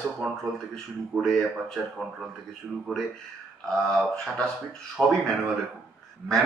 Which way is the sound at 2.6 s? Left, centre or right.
Centre.